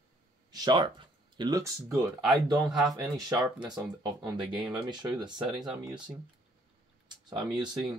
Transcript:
Sharp. It looks good. I don't have any sharpness on the game. Let me show you the settings I'm using. So I'm using